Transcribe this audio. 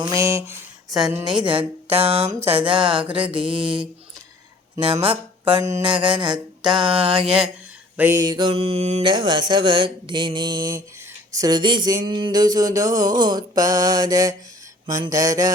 மே சந்நிதத்தாம் சதா ஹிருதி. நம பன்னகனத்தாய வைகுண்டவசவர்தினி ஸ்ருதிசிந்துசுதோத்பாத மந்தர.